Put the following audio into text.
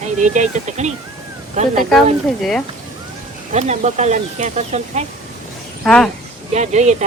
અહીં રહી જાય તો ઘણી. તો કામ થઈ જાય. ઘરના બકાલાની ક્યાં કસલ થાય. હા. જ્યાં જોઈએ.